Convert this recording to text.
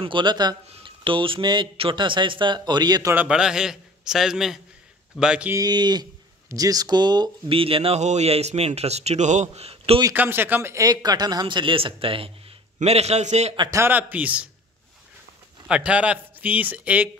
खोला था तो उसमें छोटा साइज़ था और ये थोड़ा बड़ा है साइज़ में। बाकी जिसको भी लेना हो या इसमें इंटरेस्टेड हो तो ये कम से कम एक कार्टन हमसे ले सकता है। मेरे ख्याल से 18 पीस एक।